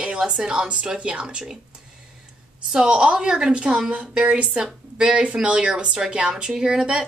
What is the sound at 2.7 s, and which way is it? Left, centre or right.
A woman's voice, centre.